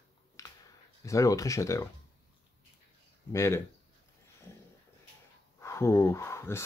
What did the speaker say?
ეს არის ოთხი შეტევა. მერე. ეს.